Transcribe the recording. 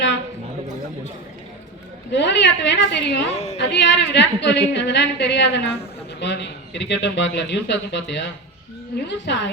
கோலியாத்து வேணா தெரியும், அது யாரு விராட் கோலி? அதெல்லாம் எனக்கு தெரியாதுண்ணா. அம்மா, நீ கிரிக்கெட்டும் பார்க்கல, நியூஸ் ஆச்சும் பாத்தியா? நியூஸா?